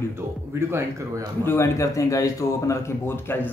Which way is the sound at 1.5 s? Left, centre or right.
Left.